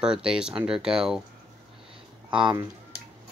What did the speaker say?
Birthdays undergo.